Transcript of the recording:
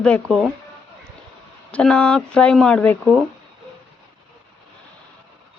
ಬೇಕು, ಚೆನ್ನಾಗಿ ಫ್ರೈ ಮಾಡಬೇಕು.